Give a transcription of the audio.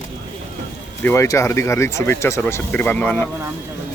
दिवाळीच्या हार्दिक हार्दिक शुभेच्छा सर्व शेतकरी बांधवांना.